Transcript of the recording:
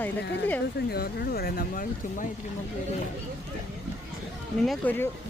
ഇതൊക്കെ അല്ലയോ? ദിവസം ജോർജിനോട് പറയാം, നമ്മൾ ചുമ്മാ ഇരിക്കുമ്പോൾ കയറി. നിങ്ങൾക്കൊരു.